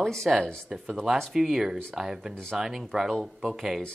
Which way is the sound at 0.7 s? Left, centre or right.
Centre.